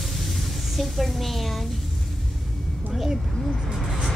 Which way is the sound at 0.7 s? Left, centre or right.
Centre.